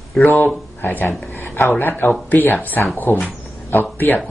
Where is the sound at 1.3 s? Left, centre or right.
Left.